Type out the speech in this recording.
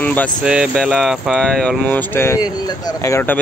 বাজছে বেলা প্রায় অলমোস্ট 11টা।